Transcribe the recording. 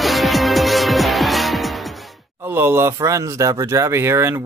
Alola friends, Dapper Drabby here, and